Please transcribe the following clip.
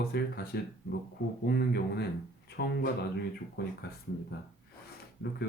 것을 다시 넣고 뽑는 경우는 처음과 나중의 조건이 같습니다. 이렇게.